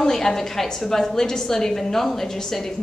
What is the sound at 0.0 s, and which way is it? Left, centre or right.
A woman's voice, centre.